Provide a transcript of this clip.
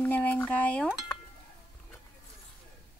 சின்ன வெங்காயம்.